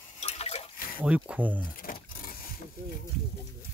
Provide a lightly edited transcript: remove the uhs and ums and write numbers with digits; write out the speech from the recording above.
어이쿠.